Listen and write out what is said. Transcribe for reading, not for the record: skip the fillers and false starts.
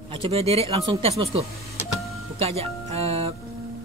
Coba direct langsung tes bosku. Buka aja.